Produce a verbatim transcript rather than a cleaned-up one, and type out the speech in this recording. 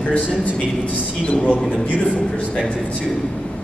Person to be able to see the world in a beautiful perspective too.